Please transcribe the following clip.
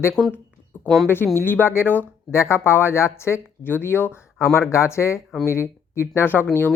দেখুন, কম বেশি মিলিবাগেরও দেখা পাওয়া যাচ্ছে, যদিও আমার গাছে আমি কীটনাশক নিয়মিত।